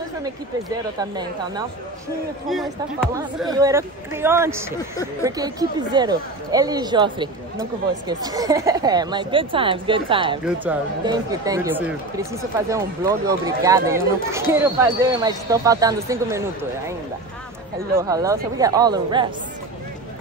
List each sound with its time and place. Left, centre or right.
0.2 s speech: centre
2.5 s speech: centre
3.4 s speech: centre
10.4 s speech: centre
17.9 s speech: centre